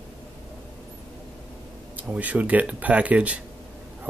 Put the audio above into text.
And we should get the package.